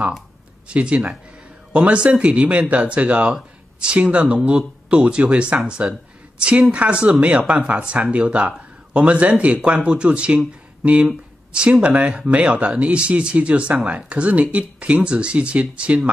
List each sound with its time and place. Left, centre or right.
0.7 s a man's voice: right